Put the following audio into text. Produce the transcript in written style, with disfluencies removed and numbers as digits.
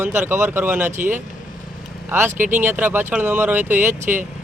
અંતર કવર કરવાના છીએ. આ સ્કેટિંગ યાત્રા પાછળનો અમારો હેતુ એ જ છે.